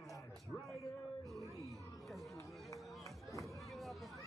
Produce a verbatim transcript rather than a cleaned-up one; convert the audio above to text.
Ryder Lee.